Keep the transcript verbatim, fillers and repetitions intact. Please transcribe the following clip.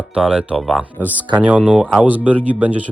Toaletowa. Z kanionu Ásbyrgi będziecie.